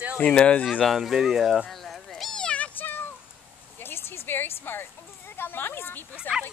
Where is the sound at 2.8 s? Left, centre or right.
Left.